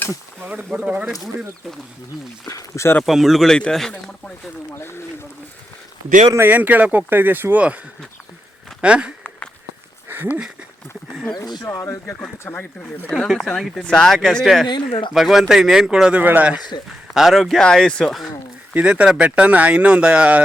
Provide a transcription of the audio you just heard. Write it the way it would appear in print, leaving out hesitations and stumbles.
ಒಳಗಡೆ ಗೂಡಿರುತ್ತೆ. ಹುಷಾರಪ್ಪ, ಮುಳ್ಳುಗಳೈತೆ. ದೇವ್ರನ್ನ ಏನು ಕೇಳಕ್ ಹೋಗ್ತಾ ಇದೆಯಾ ಶಿವು? ಹಾಂ? ಆರೋಗ್ಯ ಕೊಟ್ಟು ಚೆನ್ನಾಗಿಟ್ಟಿರ್ಲಿ. ಸಾಕಷ್ಟೇ, ಭಗವಂತ ಇನ್ನೇನು ಕೊಡೋದು ಬೇಡ, ಆರೋಗ್ಯ, ಆಯುಸ್ಸು. ಇದೇ ಥರ ಬೆಟ್ಟನ ಇನ್ನೂ ಒಂದು.